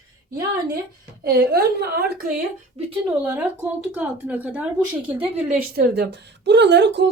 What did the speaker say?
Yani ön ve arkayı bütün olarak koltuk altına kadar bu şekilde birleştirdim. Buraları